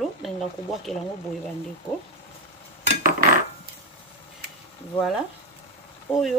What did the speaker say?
Nalinga kobwakela yango boye bandeko. Voilà, oyo.